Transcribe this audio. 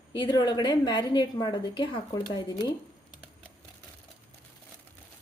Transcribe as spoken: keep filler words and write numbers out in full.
ಇದರೊಳಗಡೆ ಮ್ಯಾರಿನೇಟ್ ಮಾಡೋದಕ್ಕೆ ಹಾಕ್ಕೊಳ್ತಾ ಇದ್ದೀನಿ.